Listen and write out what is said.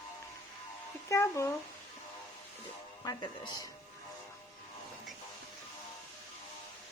Peekaboo. Markadash.